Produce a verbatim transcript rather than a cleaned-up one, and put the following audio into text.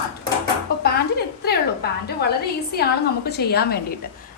അപ്പോൾ പാൻറ്റിന് ഇത്രയേ ഉള്ളൂ. പാൻറ് വളരെ ഈസിയാണ് നമുക്ക് ചെയ്യാൻ വേണ്ടിയിട്ട്.